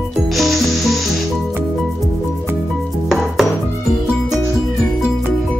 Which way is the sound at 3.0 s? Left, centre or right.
Centre.